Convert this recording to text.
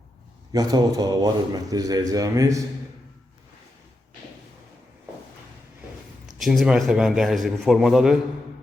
Yataq otağı var, hörmətli izləyicilərimiz. İkinci mərtəbənin dəhlizi bu formadadır.